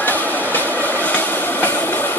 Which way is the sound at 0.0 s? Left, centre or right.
Left.